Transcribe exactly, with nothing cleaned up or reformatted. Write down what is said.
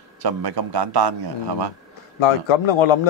就唔係咁簡單嘅，係嘛？嗱咁咧，我諗咧。